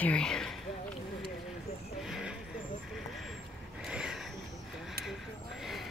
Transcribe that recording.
Here.